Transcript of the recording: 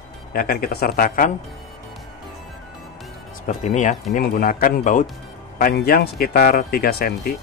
yang akan kita sertakan seperti ini ya. Ini menggunakan baut panjang sekitar 3 cm.